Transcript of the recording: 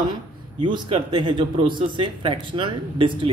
हम यूज करते हैं जो प्रोसेस है फ्रैक्शनल डिस्टिलेशन।